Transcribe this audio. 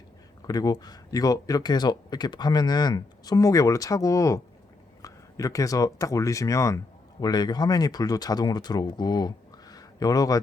그리고 이거 이렇게 해서 이렇게 하면은 손목에 원래 차고 이렇게 해서 딱 올리시면 원래 이게 화면이 불도 자동으로 들어오고 여러 가지.